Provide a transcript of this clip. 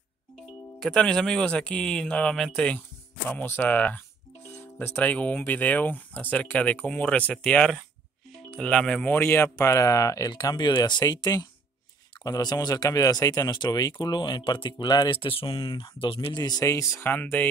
¿Qué tal, mis amigos? Aquí nuevamente les traigo un video acerca de cómo resetear la memoria para el cambio de aceite. Cuando hacemos el cambio de aceite a nuestro vehículo, en particular este es un 2016 Hyundai.